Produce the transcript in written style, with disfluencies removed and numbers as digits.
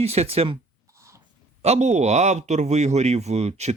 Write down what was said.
Місяцем. Або автор вигорів, чи.